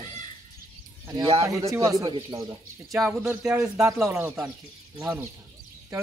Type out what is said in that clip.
आणि आता या अगोदर कधी ह्याची वासर बघितला होता? ह्याच्या अगोदर त्यावेळेस दात लावला नव्हता, आणखी लहान होता.